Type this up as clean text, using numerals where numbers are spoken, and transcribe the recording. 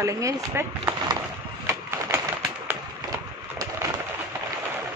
डालेंगे इस पर।